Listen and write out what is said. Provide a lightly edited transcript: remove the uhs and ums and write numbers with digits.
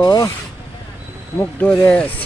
Mukto te.